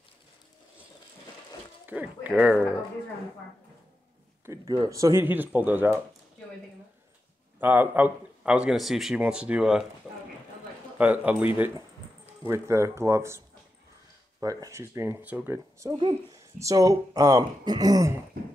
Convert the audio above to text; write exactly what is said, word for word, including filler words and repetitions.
Good Wait, girl. Oh, these are on the floor. Good girl. So he, he just pulled those out. Do you want me to pick them up? Uh, I, I was gonna see if she wants to do a, Okay. I was like, a, a leave it with the gloves, but she's being so good, so good. So, um,